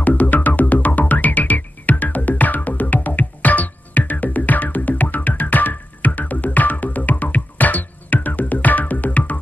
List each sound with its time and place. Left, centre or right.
0.0 s music: left